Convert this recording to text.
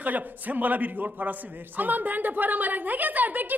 Çıkacağım. Sen bana bir yol parası versen. Aman ben de para mara ne gezer be.